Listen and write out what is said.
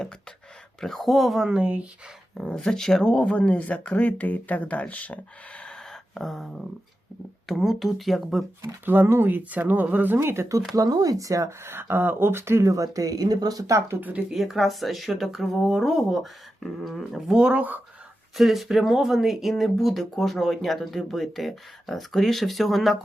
Прихований, зачарований, закритий і так далі. Тому тут якби планується, ну, ви розумієте, тут планується обстрілювати, і не просто так, тут от якраз щодо Кривого Рогу ворог цілеспрямований і не буде кожного дня туди бити. Скоріше всього, на